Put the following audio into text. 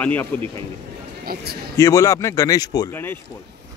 पानी आपको दिखाएंगे। अच्छा। ये बोला आपने गणेश पोल। गणेश पोल।